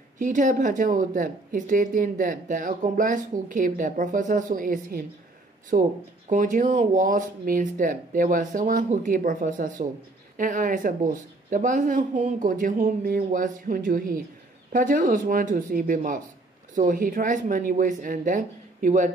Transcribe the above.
He told Park Chan-wook that he stated that the accomplice who killed the Professor So is him. So, Gong Jin-ho was means that there was someone who killed Professor So. And I suppose the person whom Gong Jin-ho meant was Hyun Joo-hee. Park Chan-wook wants to see Big Mouse. So he tries many ways and then he will